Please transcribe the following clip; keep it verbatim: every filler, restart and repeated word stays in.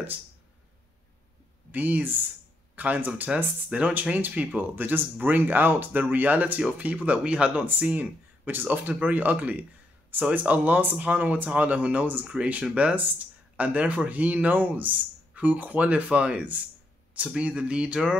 These kinds of tests, they don't change people. They just bring out the reality of people that we had not seen, which is often very ugly. So it's Allah subhanahu wa ta'ala who knows His creation best, and therefore He knows who qualifies to be the leader.